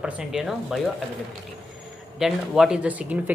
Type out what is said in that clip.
Percent ಏನು bioavailability. Then what is the significance?